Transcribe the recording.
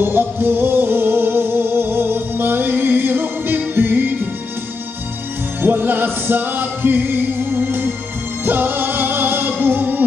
Ako mayroong dibdib, wala sa aking tagong.